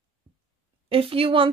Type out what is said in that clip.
If you want